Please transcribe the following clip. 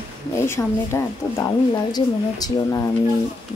এই সামনেটা এত দারুণ লাগছে, মনে হচ্ছিল না আমি।